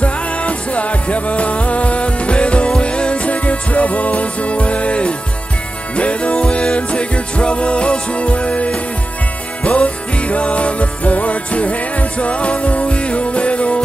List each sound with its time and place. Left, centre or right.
0.0 s music: left